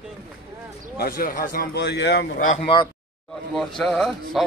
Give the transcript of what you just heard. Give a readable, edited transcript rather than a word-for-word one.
Mana shu Hasanboyga ham rahmat. Borcha.